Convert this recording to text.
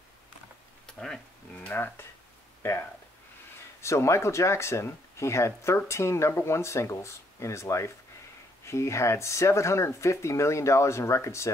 All right, not bad. So Michael Jackson, he had 13 number one singles in his life. He had $750 million in record sales.